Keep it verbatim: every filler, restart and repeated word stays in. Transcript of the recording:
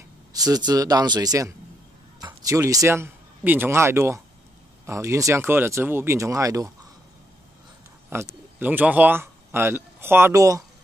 四枝单水仙、九里香病虫害多，啊，芸香科的植物病虫害多，啊，龙船花啊，花多。